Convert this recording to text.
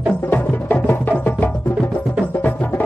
(no speech)